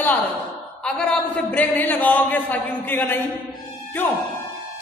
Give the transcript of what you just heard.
चला रहे हो, अगर आप उसे ब्रेक नहीं लगाओगे साइकिल रुकेगा नहीं। क्यों?